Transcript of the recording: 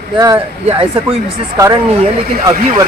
ये ऐसा कोई विशेष कारण नहीं है, लेकिन अभी।